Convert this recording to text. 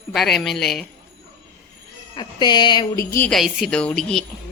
ಬಾರೆ ಮೇಲೆ. ಅತ್ತೆ ಹುಡುಗಿ ಗೈಸಿದು ಹುಡುಗಿ.